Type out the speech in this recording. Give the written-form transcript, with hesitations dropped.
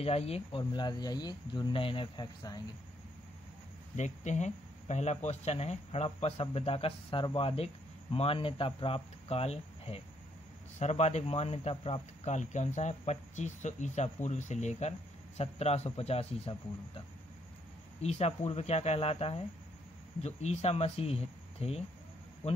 जाइए और मिलाते जाइए जो नए नए फैक्ट्स आएंगे। देखते हैं, पहला क्वेश्चन है, हड़प्पा सभ्यता का सर्वाधिक मान्यता प्राप्त काल है। सर्वाधिक मान्यता प्राप्त काल कौन सा है? 2500 ईसा पूर्व से लेकर 1750 ईसा पूर्व तक। ईसा पूर्व क्या कहलाता है? जो ईसा मसीह थे।